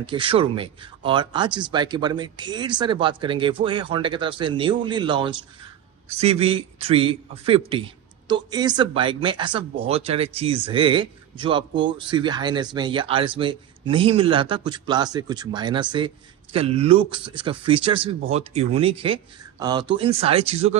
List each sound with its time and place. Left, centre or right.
0.0 s speech: centre